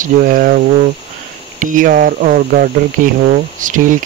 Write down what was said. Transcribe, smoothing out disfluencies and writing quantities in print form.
जो है वो TR और गार्डर की हो, स्टील।